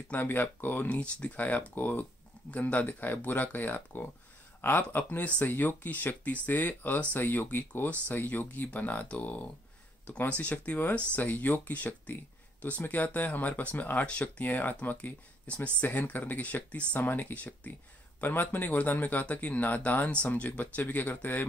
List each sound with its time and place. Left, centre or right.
0.1 s speech: left